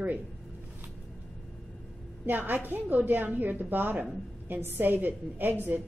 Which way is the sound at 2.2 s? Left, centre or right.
Right.